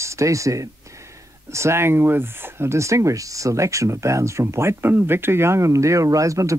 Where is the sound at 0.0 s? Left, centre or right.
Right.